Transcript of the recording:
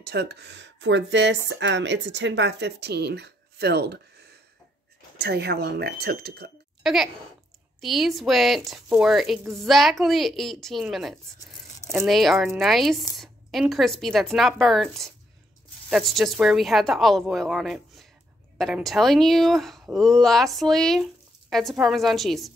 Took for this, it's a 10 by 15 filled. I'll tell you how long that took to cook. Okay, these went for exactly 18 minutes, and they are nice and crispy. That's not burnt. That's just where we had the olive oil on it. But I'm telling you, lastly, add some Parmesan cheese.